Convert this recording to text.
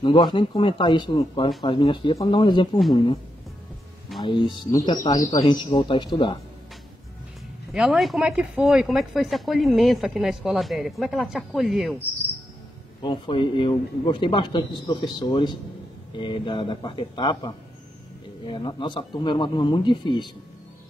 Não gosto nem de comentar isso com as minhas filhas para não dar um exemplo ruim, né? Mas nunca é tarde para a gente voltar a estudar. E Alain, como é que foi? Como é que foi esse acolhimento aqui na Escola Adélia? Como é que ela te acolheu? Bom, eu gostei bastante dos professores da quarta etapa. Nossa turma era uma turma muito difícil.